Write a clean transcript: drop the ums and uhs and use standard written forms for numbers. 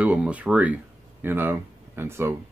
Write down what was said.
Two of them was free, you know, and so.